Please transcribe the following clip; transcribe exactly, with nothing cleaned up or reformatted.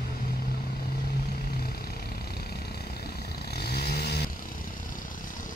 (no speech)